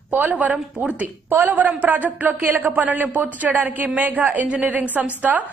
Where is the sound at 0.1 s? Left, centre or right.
Right.